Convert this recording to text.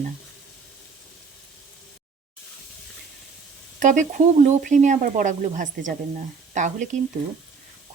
না। তবে খুব লো ফ্লেমে আবার বড়াগুলো ভাজতে যাবেন না, তাহলে কিন্তু।